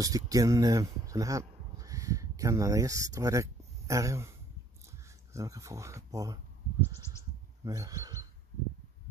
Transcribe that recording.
Stycken sån här Kanadagäss, tror jag det är. Så man kan få ett bra med.